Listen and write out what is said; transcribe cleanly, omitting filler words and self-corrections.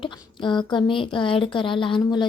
कमी ॲड करा. लहान मुलं.